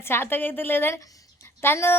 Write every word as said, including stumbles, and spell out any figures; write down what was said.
చేతకైతే లేదని తను.